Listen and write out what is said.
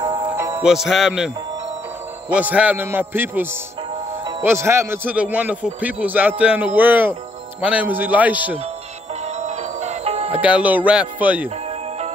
What's happening? What's happening, my peoples? What's happening to the wonderful peoples out there in the world? My name is Elisha. I got a little rap for you.